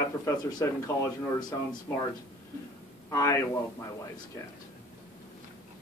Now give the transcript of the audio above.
Professor said in college in order to sound smart. I love my wife's cat.